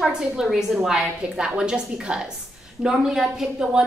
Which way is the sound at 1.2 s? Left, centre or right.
Centre.